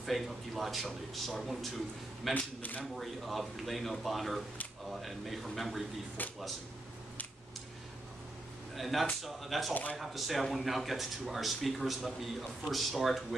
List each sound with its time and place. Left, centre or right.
0.0 s speech: centre
2.3 s speech: left
2.8 s speech: centre
8.7 s speech: centre